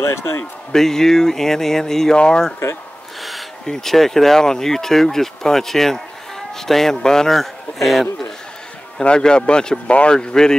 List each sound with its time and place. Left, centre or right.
0.7 s speech: centre
3.2 s a sound: centre
3.6 s speech: centre
9.0 s speech: centre